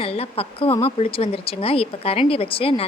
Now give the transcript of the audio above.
நல்லா பக்குவமாக புளிச்சு வந்துருச்சுங்க. இப்போ கரண்டி வச்சு.